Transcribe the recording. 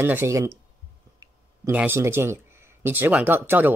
真的是一个良心的建议，你只管照着。